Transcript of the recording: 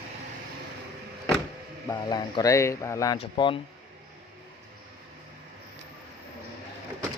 បាទឡានកូរ៉េបាទឡានជប៉ុន។